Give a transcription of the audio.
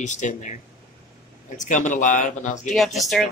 Yeast in there. It's coming alive, and I was getting. Do you have to stir